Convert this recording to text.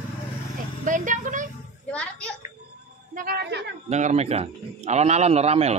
Mbak Endang kono. Indomaret yuk. Nang karo Dengar Mega. Alon-alon lo rame lo.